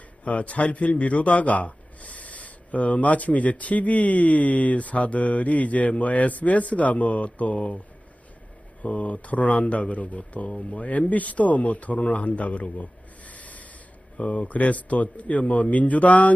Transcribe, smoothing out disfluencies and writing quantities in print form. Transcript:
차일피일 미루다가 마침 이제 TV사들이 이제 뭐 SBS가 뭐 또 토론한다 그러고 또 뭐 MBC도 뭐 토론을 한다 그러고 그래서 또 뭐 민주당.